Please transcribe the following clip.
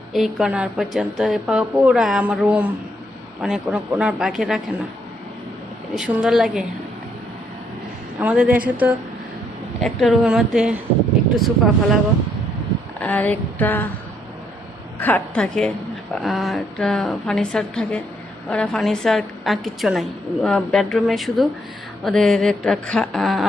এই কর্নার পর্যন্ত পুরা আমার রুম, মানে কোনো কোনার বাকি রাখে না, সুন্দর লাগে। আমাদের দেশে তো একটা রুমের মধ্যে একটু সোফা ফেলাবো আর একটা খাট থাকে, একটা ফার্নিচার থাকে। ওরা ফার্নিচার আর কিচ্ছু নাই বেডরুমে, শুধু ওদের একটা।